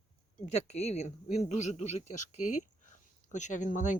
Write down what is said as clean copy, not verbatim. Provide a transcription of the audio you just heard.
Який він? Він дуже-дуже тяжкий, хоча він маленький.